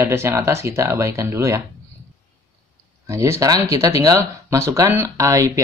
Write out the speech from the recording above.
Address yang atas kita abaikan dulu ya. Nah, jadi sekarang kita tinggal masukkan IP